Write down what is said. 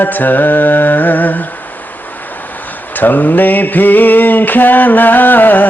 เธอ ทำได้เพียงแค่นั้น